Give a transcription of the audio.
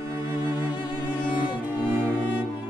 (no speech)